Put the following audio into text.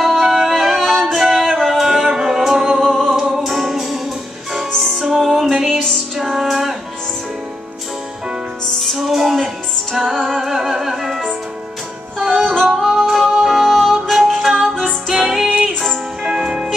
And there are oh, so many stars, so many stars. Along the countless days.